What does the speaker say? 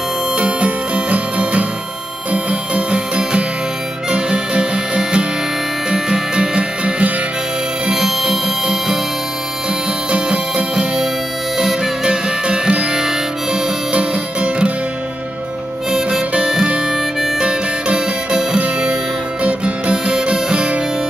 (no speech)